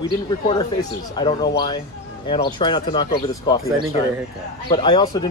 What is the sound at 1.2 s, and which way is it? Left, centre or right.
Speech, centre.